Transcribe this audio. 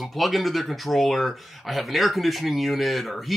Plug into their controller. I have an air conditioning unit or heat.